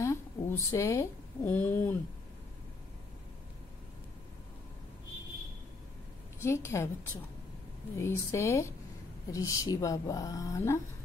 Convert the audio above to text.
ऊ से ऊन। ये क्या है बच्चों? री से ऋषि बाबा ना।